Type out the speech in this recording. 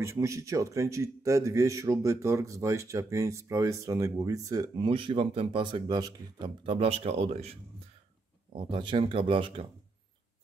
Musicie odkręcić te dwie śruby Torx 25 z prawej strony głowicy. Musi Wam ten pasek blaszki, ta blaszka odejść. O, ta cienka blaszka.